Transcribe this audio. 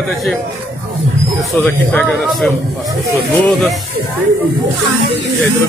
Pessoas aqui pegando as suas mudas. E aí, tudo